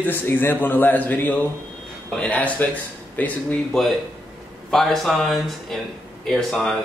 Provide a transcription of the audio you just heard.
This example in the last video in aspects basically, but fire signs and air signs.